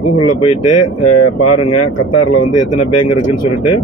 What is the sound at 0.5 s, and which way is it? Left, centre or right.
Mantra, left.